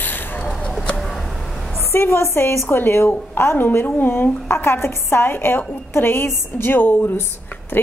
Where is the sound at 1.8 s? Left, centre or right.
Left.